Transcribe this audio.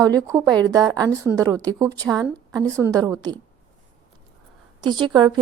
सावली खूप ऐटदार आणि सुंदर होती, खूप छान आणि सुंदर होती. तिची कळ.